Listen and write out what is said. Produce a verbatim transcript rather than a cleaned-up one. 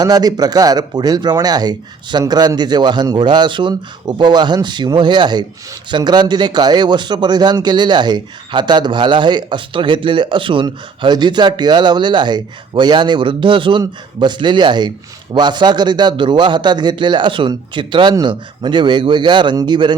वाहनादी प्रकार पुढीलप्रमाणे आहे. संक्रांतीचे वाहन घोडा असून उपवाहन सिंह हे आहे. संक्रांतीने काळे वस्त्र परिधान केलेले आहे. हातात भाला हे अस्त्र घेतलेले असून हळदीचा टिळा लावलेला आहे. वयाने वृद्ध असून बसलेली आहे. वासाकरिता दुर्वा हातात घेतलेल्या असून चित्रान्न म्हणजे वेगवेगळ्या रंगीबेरंगी.